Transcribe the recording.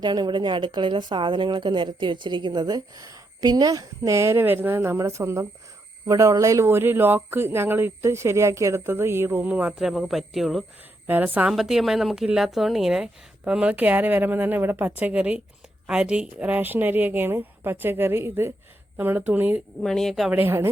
ഇവിടെ ഞാൻ അടുക്കളയിലെ സാധനങ്ങളൊക്കെ നിരത്തി വെച്ചിരിക്കുന്നത്. പിന്നെ നേരെ വരുന്നത് നമ്മുടെ സ്വന്തം ഇവിടെ ഉള്ളതിൽ ഒരു ലോക്ക് ഞങ്ങളിട്ട് ശരിയാക്കിയെടുത്തത് ഈ റൂം മാത്രമേ നമുക്ക് പറ്റിയുള്ളൂ. വേറെ സാമ്പത്തികമായി നമുക്കില്ലാത്തതുകൊണ്ട് ഇങ്ങനെ. അപ്പോൾ നമ്മൾ കയറി വരുമ്പോൾ തന്നെ ഇവിടെ പച്ചക്കറി, അരി, റേഷൻ അരിയൊക്കെയാണ് പച്ചക്കറി. ഇത് നമ്മുടെ തുണി മണിയൊക്കെ അവിടെയാണ്.